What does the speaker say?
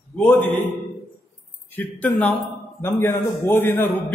ಗೋಧಿ ಹಿಟ್ಟನ್ನು ನಾವು ನಮ್ಗೇನಂದ್ರೆ ಗೋಧಿನ ರುಬ್ಬಿ.